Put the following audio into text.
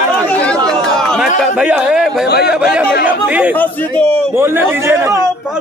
मैं भैया भैया भैया भैया प्लीज बोलने दीजिए ना।